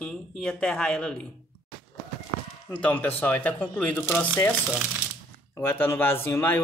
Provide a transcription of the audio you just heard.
E aterrar ela ali. Então, pessoal, aí tá concluído o processo, ó. Agora tá no vasinho maior.